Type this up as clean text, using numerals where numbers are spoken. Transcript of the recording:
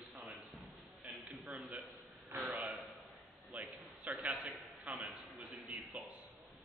Comment and confirmed that her sarcastic comment was indeed false.